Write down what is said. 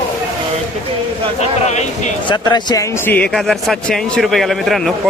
1780, 1780 रुपये गेला मित्रांनो.